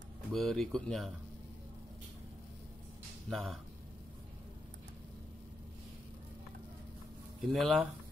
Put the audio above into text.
Berikutnya. Nah, inilah.